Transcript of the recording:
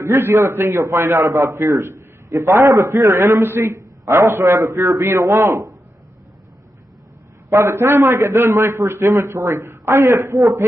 Here's the other thing you'll find out about fears. If I have a fear of intimacy, I also have a fear of being alone. By the time I got done my first inventory, I had 4